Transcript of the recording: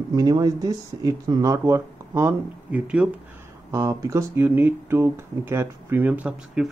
Minimize this. It's not work on YouTube because you need to get premium subscription.